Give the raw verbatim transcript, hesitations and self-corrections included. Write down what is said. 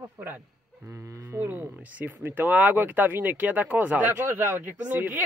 Furada. Hum, se, então a água que tá vindo aqui é da Cosalt. Da Cosalt. No Se... dia